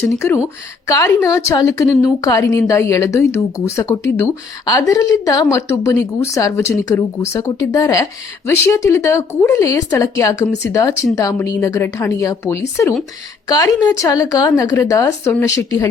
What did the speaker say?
ಸಾರ್ವಜನಿಕರು ಕಾರಿನ ಚಾಲಕನನ್ನು ಕಾರಿನಿಂದ ಎಳೆದೊಯ್ದು ಗೂಸ ಕೊಟ್ಟಿದ್ದು, ಅದರಲ್ಲಿದ್ದ ಮತ್ತೊಬ್ಬನಿಗೂ ಸಾರ್ವಜನಿಕರು ಗೂಸ ಕೊಟ್ಟಿದ್ದಾರೆ. ವಿಷಯ ತಿಳಿದ ಕೂಡಲೇ ಸ್ಥಳಕ್ಕೆ ಆಗಮಿಸಿದ ಚಿಂತಾಮಣಿ ನಗರ ಠಾಣೆಯ ಪೊಲೀಸರು ಕಾರಿನ ಚಾಲಕ ನಗರದ ಸೊಣ್ಣಶೆಟ್ಟಿಹಳ್ಳಿ.